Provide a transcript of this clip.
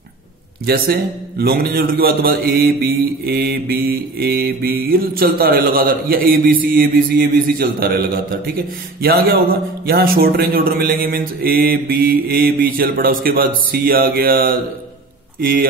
जैसे long range order की बात तो बात A B A B A B ये चलता रहे लगातार, या A B C A B C A B C चलता रहे लगातार, ठीक है। यहाँ क्या होगा, यहाँ short range order मिलेंगे, means A B A B चल पड़ा, उसके बाद सी आ गया, ए।